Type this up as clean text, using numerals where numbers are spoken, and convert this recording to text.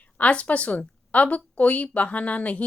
आजपासून अब कोई बहाना नहीं.